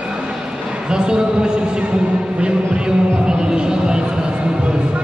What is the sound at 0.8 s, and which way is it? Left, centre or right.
Speech, right.